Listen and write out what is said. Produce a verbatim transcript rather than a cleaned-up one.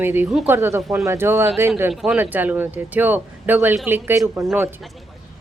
શું કરતો હતો ફોનમાં જોવા ગઈ ને તો ફોન જ ચાલુ નથી થયો. ડબલ ક્લિક કર્યું પણ ન થયો.